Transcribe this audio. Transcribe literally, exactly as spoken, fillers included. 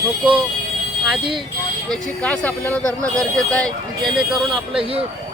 खो खो आदी याची कास आपल्याला धरणं गरजेचं आहे की जेणेकरून आपलं ही.